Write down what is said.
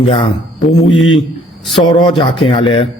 ခံဗိုလ်မှူးကြီးစောရောဂျာခင်ကလည်း။